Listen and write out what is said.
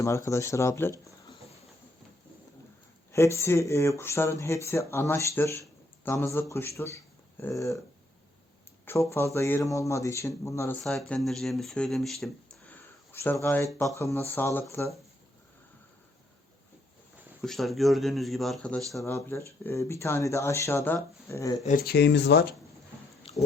Arkadaşlar, abiler. Hepsi kuşların hepsi anaçtır. Damızlık kuştur. Çok fazla yerim olmadığı için bunları sahiplendireceğimi söylemiştim. Kuşlar gayet bakımlı, sağlıklı. Kuşlar gördüğünüz gibi arkadaşlar, abiler. Bir tane de aşağıda erkeğimiz var.